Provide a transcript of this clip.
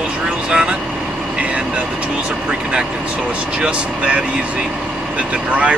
Hose reels on it, and the tools are pre-connected, so it's just that easy that the dry